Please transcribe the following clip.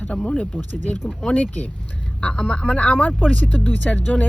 মনে পড়ছে যে এরকম অনেকে মানে আমার পরিচিত 2-4 জনে।